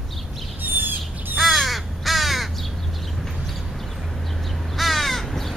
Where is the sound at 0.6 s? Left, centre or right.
Right.